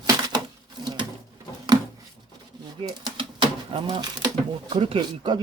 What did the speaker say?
요게 아마 뭐 그렇게 이까지.